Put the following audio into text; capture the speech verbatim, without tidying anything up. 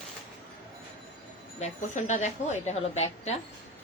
Back পোর্শনটা দেখো, এটা হলো ব্যাকটা।